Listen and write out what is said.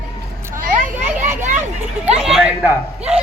पुन्हा एकदा.